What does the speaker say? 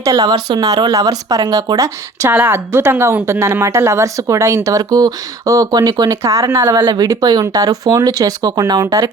Lovers ఉన్నారో lovers పరంగా కూడా చాలా అద్భుతంగా ఉంటుందన్నమాట. లవర్స్ కూడా ఇంతవరకు కొన్ని కొన్ని కారణాల వల్ల విడిపోయి ఉంటారు, ఫోన్లు చేసుకోకుండా ఉంటారు.